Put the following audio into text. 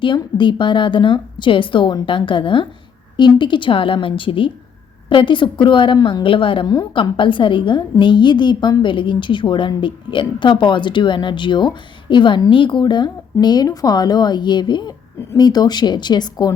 నిత్యం దీపారాధన చేస్తూ ఉంటాం కదా, ఇంటికి చాలా మంచిది. ప్రతి శుక్రవారం మంగళవారము కంపల్సరీగా నెయ్యి దీపం వెలిగించి చూడండి, ఎంత పాజిటివ్ ఎనర్జీయో. ఇవన్నీ కూడా నేను ఫాలో అయ్యేవి మీతో షేర్ చేసుకో.